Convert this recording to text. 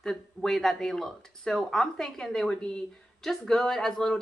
the way that they looked. So I'm thinking they would be just good as little